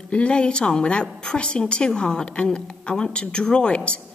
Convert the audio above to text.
Lay it on without pressing too hard, and I want to draw it.